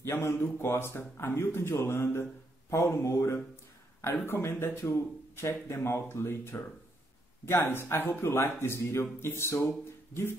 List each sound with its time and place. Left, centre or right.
0.0 s speech: left